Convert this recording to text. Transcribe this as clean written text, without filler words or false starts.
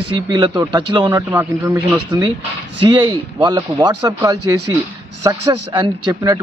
సిపిలతో టచ్లో ఉన్నట్టు మాకు ఇన్ఫర్మేషన్ వస్తుంది. సిఐ వాళ్లకు వాట్సాప్ కాల్ చేసి సక్సెస్ అని చెప్పినట్టు.